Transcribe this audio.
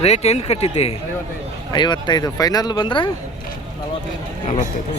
Rate ಏನು ಕಟ್ಟಿದ್ದೆ? 55. Final ಬಂದ್ರೆ 45.